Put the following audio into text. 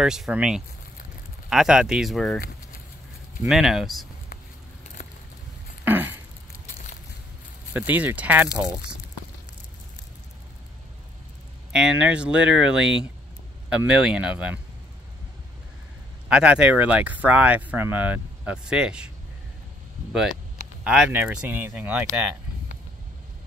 First for me. I thought these were minnows. But these are tadpoles. And there's literally a million of them. I thought they were like fry from a fish, but I've never seen anything like that.